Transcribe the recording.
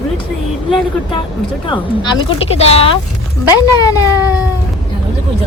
ട്രെയിനിലാണ് കുട്ടാ, കുടിച്ചോട്ടോ. ആമിക്കുട്ടിക്കിതാ banana. ഞങ്ങള്.